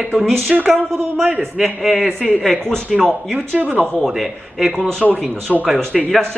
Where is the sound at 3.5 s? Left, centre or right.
Right.